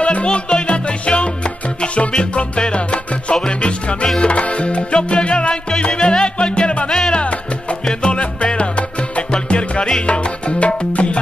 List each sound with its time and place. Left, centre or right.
0.0 s music: left
4.2 s music: left
6.9 s music: left
7.2 s music: left
10.0 s salsa music: left
10.9 s music: left